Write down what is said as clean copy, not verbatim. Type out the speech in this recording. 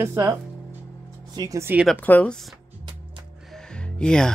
This up so you can see it up close. Yeah.